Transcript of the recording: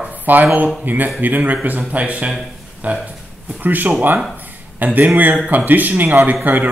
final hidden representation, that the crucial one, and then we're conditioning our decoder.